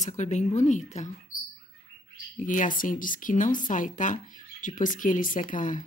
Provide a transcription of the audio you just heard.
Essa cor bem bonita. E assim, diz que não sai, tá? Depois que ele seca.